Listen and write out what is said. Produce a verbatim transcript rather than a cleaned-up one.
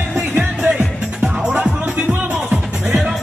Mi gente, ahora continuamos, pero